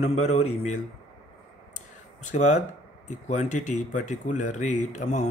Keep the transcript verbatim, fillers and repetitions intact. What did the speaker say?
Number और email. उसके बाद quantity, particular, rate, amount.